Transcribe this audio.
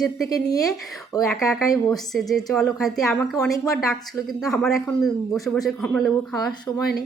থেকে নিয়ে ও একা একাই বসছে যে চলো খাইতে। আমাকে অনেকবার ডাকছিল, কিন্তু আমার এখন বসে বসে কমলালেবু খাওয়ার সময় নেই।